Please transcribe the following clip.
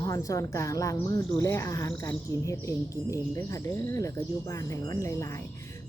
ฮ้อนช้อนกลาง ล้างมือ ดูแลอาหารการกิน เฮ็ดเองกินเองเด้อค่ะเด้อ แล้วก็อยู่บ้านให้มันหลายๆ